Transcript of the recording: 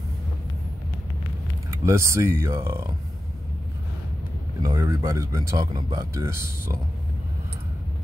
Let's see. You know, everybody's been talking about this, so.